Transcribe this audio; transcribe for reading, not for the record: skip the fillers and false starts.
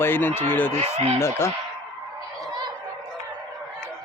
పై నుంచి వీడియో తీస్తుంది ఇందాక.